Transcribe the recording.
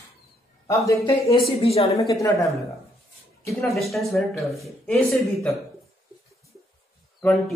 अब देखते हैं ए से बी जाने में कितना टाइम लगा, कितना डिस्टेंस मैंने ट्रेवल किया। ए से बी तक 20।